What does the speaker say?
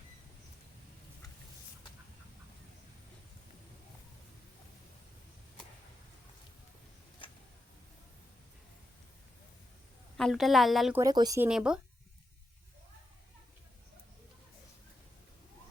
আলুটা লাল লাল করে কষিয়ে নেব।